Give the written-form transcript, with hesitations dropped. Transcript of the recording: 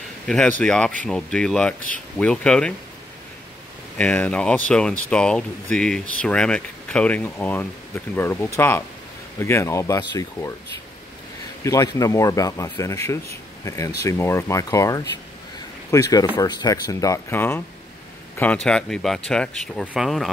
It has the optional deluxe wheel coating, and I also installed the ceramic coating on the convertible top. Again, all by CQuartz. If you'd like to know more about my finishes and see more of my cars, please go to firsttexan.com. Contact me by text or phone.